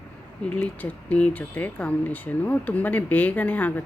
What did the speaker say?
ಇಡ್ಲಿ ಚಟ್ನಿ ಜೊತೆ ಕಾಂಬಿನೇಷನು ತುಂಬಾ ಬೇಗನೆ ಆಗುತ್ತೆ.